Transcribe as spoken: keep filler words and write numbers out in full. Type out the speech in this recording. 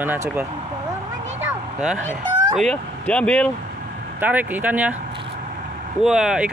Mana coba? Hah? Oh iya, diambil. Tarik ikannya. Wah, ikan.